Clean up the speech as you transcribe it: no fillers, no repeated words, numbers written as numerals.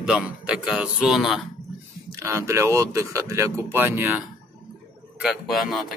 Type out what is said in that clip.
Там такая зона для отдыха, для купания. Как бы она.